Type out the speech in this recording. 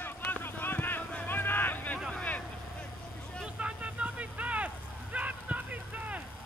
Zůstaňte v nabídce! Vzad v nabídce!